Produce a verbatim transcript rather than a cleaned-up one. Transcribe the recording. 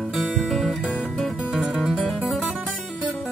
(no speech)